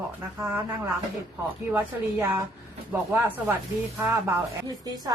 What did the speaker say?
าะนะคะ นั่งล้างเห็ดเผาะพี่วัชริยาบอกว่าสวัสดีค่ะบ่าวแอพี่ติชา